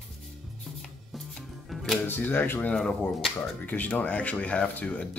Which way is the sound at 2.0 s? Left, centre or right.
Left.